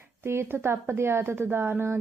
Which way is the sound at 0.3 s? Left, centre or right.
Right.